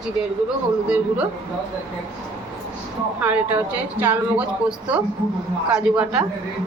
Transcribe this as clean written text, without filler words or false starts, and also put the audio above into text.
জিরের গুঁড়ো, হলুদের গুঁড়ো, আর এটা হচ্ছে চাল মগজ পোস্ত, কাজু বাটা।